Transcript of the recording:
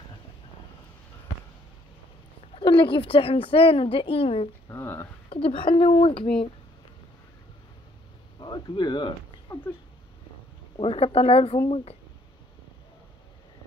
ولا كيفتح لسانه دائما. كده بحال هو كبير. كبير. واش كطلع لفمك؟